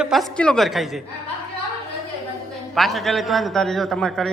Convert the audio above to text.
5 kilo ઘર ખાય છે. પાછા ગયેલે તો તારે જો તમારે કરી.